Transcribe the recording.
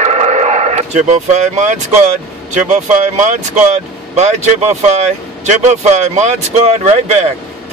555 Mod Squad, 555 Mod Squad, bye 555, 555 Mod Squad, right back.